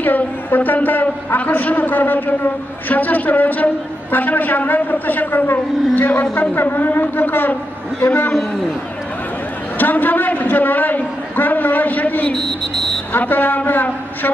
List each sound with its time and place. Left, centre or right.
0.0 s a woman's voice: left
2.9 s a sound: left
6.5 s a woman's voice: left
9.8 s a man's voice: left
12.3 s a sound: centre
13.1 s a woman's voice: left